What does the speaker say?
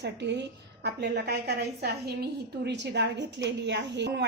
साठी आपल्याला काय करायचं आहे, मी ही तुरीची डाळ घेतलेली आहे.